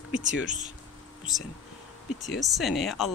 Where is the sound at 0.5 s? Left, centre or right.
Right.